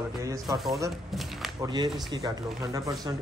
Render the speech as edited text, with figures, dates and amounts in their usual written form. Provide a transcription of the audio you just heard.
ये इसका ट्राउज़र और ये इसकी कैटलॉग 100%।